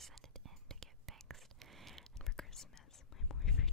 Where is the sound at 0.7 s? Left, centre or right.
Right.